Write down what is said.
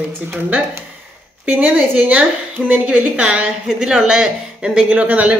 വെച്ചിട്ടുണ്ട്. പിന്നെയെന്ന് വെച്ച് കഴിഞ്ഞാൽ ഇന്നെനിക്ക് വലിയ ഇതിലുള്ള എന്തെങ്കിലുമൊക്കെ നല്ല